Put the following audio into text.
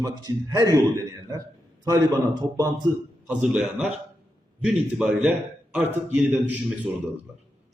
İçin her yolu deneyenler, Taliban'a toplantı hazırlayanlar dün itibariyle artık yeniden düşünmek zorundadırlar.